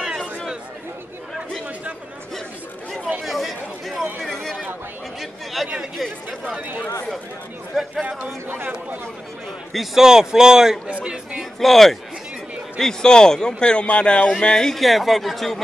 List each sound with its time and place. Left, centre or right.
3.3 s chatter: centre
4.2 s a sound: centre
5.2 s chatter: centre
7.7 s speech: centre
9.7 s a man's voice: centre
10.0 s speech: centre
10.9 s speech: right
11.6 s a man's voice: centre; by 14.3 s left
14.4 s a man's voice: centre